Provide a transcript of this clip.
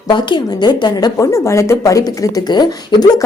பாக்கியா வந்து தன்னோட பொண்ணை வளர்த்து படிப்பிக்கிறதுக்கு எவ்வளவு.